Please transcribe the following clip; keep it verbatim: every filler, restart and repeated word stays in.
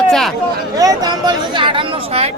আচ্ছা। এই দাম বলছে আটান্ন ষাট।